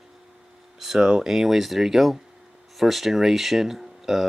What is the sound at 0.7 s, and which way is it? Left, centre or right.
Speech, centre.